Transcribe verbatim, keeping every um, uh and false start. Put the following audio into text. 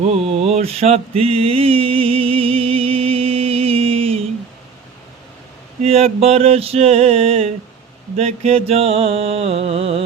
ও সাথী, একবার এসে দেখে যা।